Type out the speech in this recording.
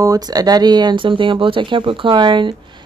A daddy and something about a Capricorn.